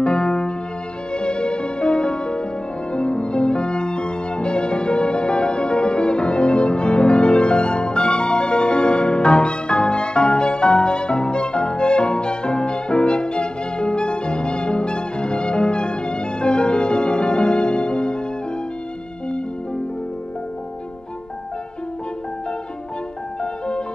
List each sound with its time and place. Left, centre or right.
0.0 s music: left